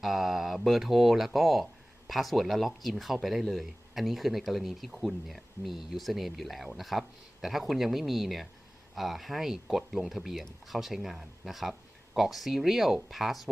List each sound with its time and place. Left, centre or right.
0.0 s speech: centre